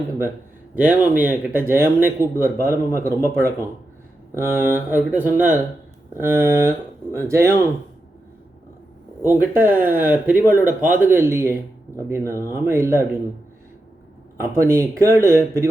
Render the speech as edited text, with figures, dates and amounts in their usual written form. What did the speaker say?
ஜெயமாமியா கிட்ட ஜெயம்னே கூப்பிடுவார், பாலமாமாவுக்கு ரொம்ப பழக்கம். அவர்கிட்ட சொன்னார், ஜெயம் உங்ககிட்ட பெரியவாளோட பாதுகை இல்லையே அப்படின்னா. ஆமாம் இல்லை அப்படின்னு. அப்போ நீ கேளு, பெரியவா.